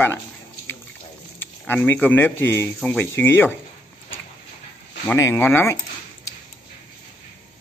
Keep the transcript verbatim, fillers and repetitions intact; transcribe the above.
Bạn ạ. Ăn mí cơm nếp thì không phải suy nghĩ rồi. Món này ngon lắm ấy.